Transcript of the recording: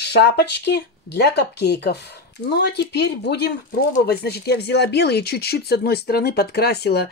Шапочки для капкейков. Ну, а теперь будем пробовать. Значит, я взяла белый и чуть-чуть с одной стороны подкрасила.